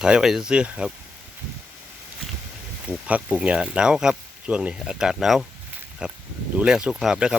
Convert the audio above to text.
ไถไว้ซื่อๆครับ ปลูกผักปลูกหญ้าหนาวครับ ช่วงนี้อากาศหนาวครับ ดูแลสุขภาพด้วยครับ